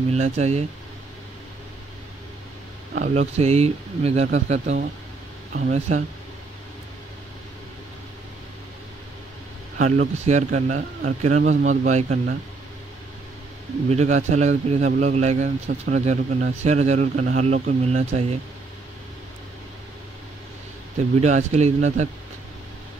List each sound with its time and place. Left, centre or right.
0.1 s speech: right
2.9 s speech: right
9.8 s speech: right
13.8 s speech: right
21.2 s speech: right